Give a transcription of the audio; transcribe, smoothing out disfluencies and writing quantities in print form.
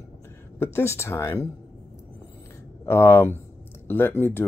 But this time, let me do